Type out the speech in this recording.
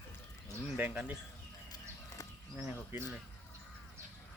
แบ่งกันดิ ไม่ให้เขากินเลย